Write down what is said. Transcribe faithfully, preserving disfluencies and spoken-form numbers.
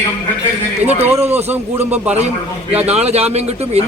എന്നിട്ട് ഓരോ ദിവസവും കൂടുമ്പം പറയും, "യാ, നാളെ ജാമ്യം കിട്ടും.